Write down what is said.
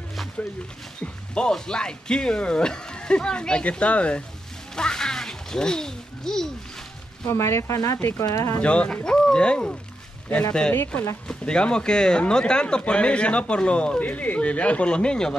Buzz Lightyear. Aquí está, ve. Omar es fanático, ¿eh? Yo, bien. De la película. Digamos que no tanto por mí, sino por los niños, ¿va?